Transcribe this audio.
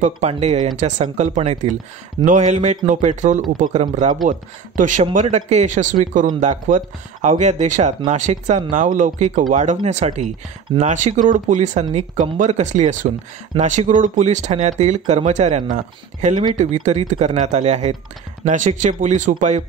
दीपक पांडेय यांच्या संकल्पनेतील no helmet no petrol उपक्रम राबवत तो 100% यशस्वी करून दाखवत अवघ्या देशात नाशिकचा नावलौकिक वाढवण्यासाठी नाशिक रोड पोलिसांनी कंबर कसली असून नाशिक रोड पोलीस ठाण्यातील कर्मचाऱ्यांना हेल्मेट वितरित करण्यात आले आहेत. नाशिकचे पोलीस उपायुक्त.